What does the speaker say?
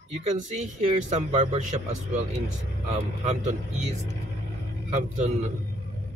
You can see here some barbershop as well in Hampton East, Hampton.